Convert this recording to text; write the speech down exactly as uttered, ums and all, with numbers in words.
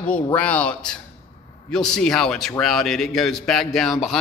We'll route, you'll see how it's routed. It goes back down behind.